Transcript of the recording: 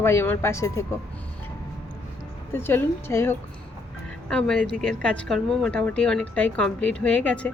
সবাই আমার পাশে থেকো। তো চলুন, যাই হোক, আমার এদিকের কাজকর্ম মোটামুটি অনেকটাই কমপ্লিট হয়ে গেছে।